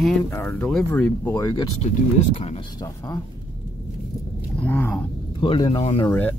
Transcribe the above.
Our delivery boy gets to do this kind of stuff, huh? Wow. Put it on the